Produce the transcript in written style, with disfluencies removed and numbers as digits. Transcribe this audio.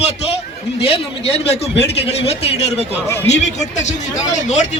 ಇವತ್ತು ನಿಮ್ದು ಏನ್ ನಮ್ಗೆ ಏನ್ ಬೇಕು ಬೇಡಿಕೆಗಳು ಇವತ್ತೇ ಈಡೇರ್ಬೇಕು. ನೀವೇ ಕೊಟ್ಟ ತಕ್ಷಣ ನೀವು ತಗೊಂಡು ನೋಡ್ತೀವಿ.